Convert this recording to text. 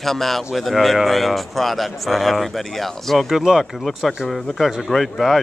Come out with a mid-range product for everybody else. Well, good luck. It looks like a great value.